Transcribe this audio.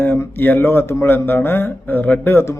Yellow കത്തുമ്പോൾ എന്താണ്, red കത്തുമ്പോൾ.